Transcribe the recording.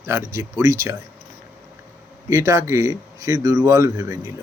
তার যে পরিচয়, এটাকে সে দুর্বল ভেবে নিল।